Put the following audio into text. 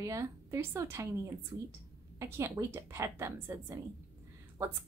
They're so tiny and sweet. I can't wait to pet them, said Zinny. Let's